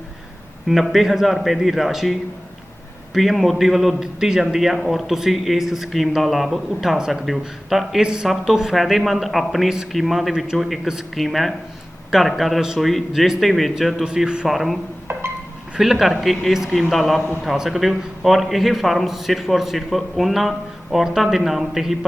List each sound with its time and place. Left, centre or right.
0.7 s a man's voice: centre
8.0 s a man's voice: centre
10.4 s speech: centre
11.1 s a man's voice: centre
14.0 s speech: centre
14.4 s a man's voice: centre
15.8 s a man's voice: centre